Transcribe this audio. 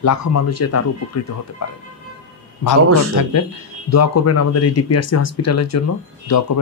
লাখো মানুষ যাতে আরও উপকৃত হতে পারে। ভালো থাকবেন, দোয়া করবেন আমাদের এই ডিপিআরসি হসপিটালের জন্য, দোয়া করবেন।